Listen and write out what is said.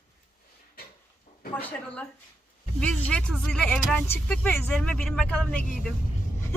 Başarılı. Biz jet hızıyla evden çıktık ve üzerime bilin bakalım ne giydim.